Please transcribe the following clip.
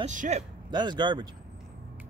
That's shit. That is garbage.